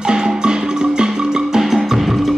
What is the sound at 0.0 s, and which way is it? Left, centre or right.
Music, right.